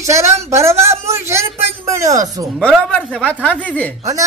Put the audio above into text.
શરમ ભરવા હું સરપંચ બન્યો છું. બરોબર છે, વાત સાચી છે. અને.